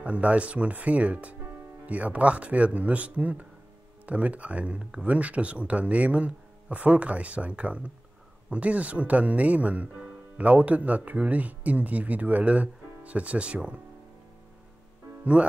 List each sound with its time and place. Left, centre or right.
0.0 s speech: right
15.4 s speech: right